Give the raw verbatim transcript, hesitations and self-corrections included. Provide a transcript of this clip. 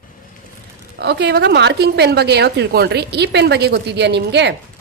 Okay, ಇವಾಗ marking pen ಬಗ್ಗೆ ಏನೋ ತಿಳ್ಕೊಂಡ್ರಿ. ಈ ಪೆನ್ ಬಗ್ಗೆ ಗೊತ್ತಿದೆಯಾ ನಿಮಗೆ?